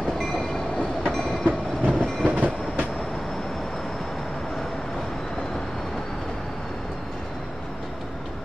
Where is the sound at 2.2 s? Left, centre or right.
Right.